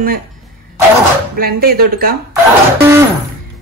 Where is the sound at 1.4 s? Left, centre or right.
Right.